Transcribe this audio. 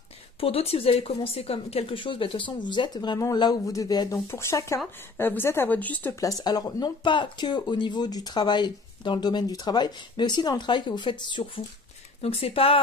Pour d'autres, si vous avez commencé comme quelque chose, bah, de toute façon, vous êtes vraiment là où vous devez être. Donc pour chacun, vous êtes à votre juste place. Alors non pas que au niveau du travail, dans le domaine du travail, mais aussi dans le travail que vous faites sur vous. Donc c'est pas